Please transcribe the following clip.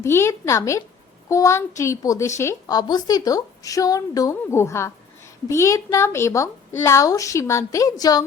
ভিয়েতনামের কোয়াং ট্রি প্রদেশে অবস্থিত সোন ডুং গুহা। ভিয়েতনাম এবং লাওস সীমান্তে।